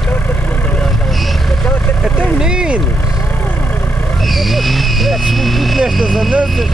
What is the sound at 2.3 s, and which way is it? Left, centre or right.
Vehicle, centre.